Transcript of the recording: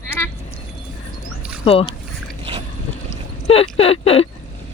โห